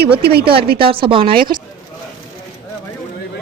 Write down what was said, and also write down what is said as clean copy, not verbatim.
ஒத்திவைத்து அறிவித்தார் சபாநாயகர்.